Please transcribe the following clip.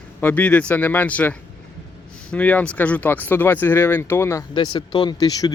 Обійдеться не менше, ну, я вам скажу так, 120 гривень тонна, 10 тонн, 1200.